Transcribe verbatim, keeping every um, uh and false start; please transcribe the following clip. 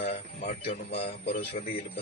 ಮಾಡ್ತೇವೆ ಅನ್ನೋ ಭರವಸೆಯೊಂದಿಗೆ ಇಲ್ಲಿ.